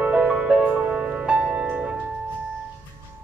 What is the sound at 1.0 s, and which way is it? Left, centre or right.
Music, right.